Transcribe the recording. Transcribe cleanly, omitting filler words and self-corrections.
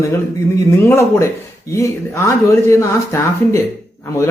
നിങ്ങളെ കൂടെ ആ ജോലി ചെയ്യുന്ന ആ സ്റ്റാഫിന്റെ, ആ.